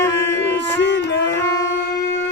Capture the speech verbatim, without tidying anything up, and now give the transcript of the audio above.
Sine.